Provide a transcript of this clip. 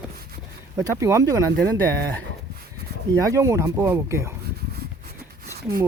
어차피 완벽은 안 되는데 이 약용으로 한번 뽑아 볼게요. 지금 뭐.